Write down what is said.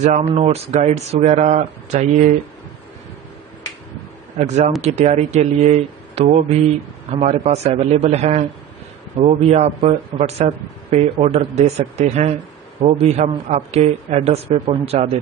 Exam notes, guides वगैरह चाहिए exam की तैयारी के लिए तो वो भी हमारे पास अवेलेबल हैं। वो भी आप व्हाट्सएप पे ऑर्डर दे सकते हैं, वो भी हम आपके एड्रेस पे पहुंचा देते।